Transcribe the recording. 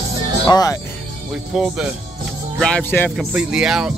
All right, we've pulled the drive shaft completely out.